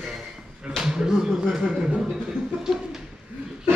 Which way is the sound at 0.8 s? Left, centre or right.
Centre.